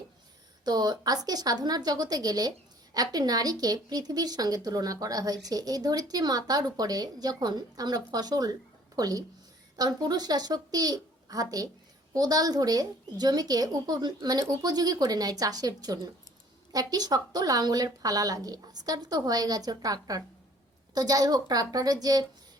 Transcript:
তো আজকে সাধনার জগতে গেলে একটি নারীকে পৃথিবীর সঙ্গে তুলনা করা হয়েছে। এই ধরিত্রী মাতার উপরে যখন আমরা ফসল ফলি, তখন পুরুষরা শক্তি হাতে কোদাল ধরে জমিকে মানে উপযোগী করে নেয় চাষের জন্য। একটি শক্ত লাঙ্গলের ফালা লাগে। আজকাল তো হয়ে গেছে ট্রাক্টর। তো যাই হোক, ট্রাক্টরের যে